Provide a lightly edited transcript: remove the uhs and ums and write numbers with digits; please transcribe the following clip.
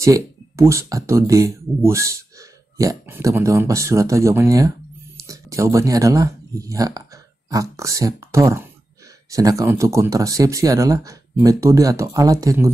C. Push, atau D. Wush. Ya, teman-teman pasti sudah tahu jawabannya. Jawabannya adalah ya, akseptor. Sedangkan untuk kontrasepsi adalah metode atau alat yang